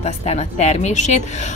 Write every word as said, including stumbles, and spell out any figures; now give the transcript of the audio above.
Aztán a termését.